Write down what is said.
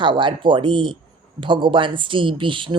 খাওয়ার পরে ভগবান শ্রী বিষ্ণু।